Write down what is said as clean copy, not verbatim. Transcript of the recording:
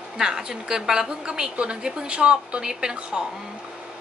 หนาจนเกินไปแล้วพึ่งก็มีอีกตัวหนึ่งที่พึ่งชอบตัวนี้เป็นของ